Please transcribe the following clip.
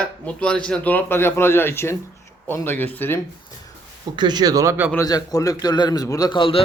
Mutfağın içine dolaplar yapılacağı için onu da göstereyim. Bu köşeye dolap yapılacak. Kolektörlerimiz burada kaldı.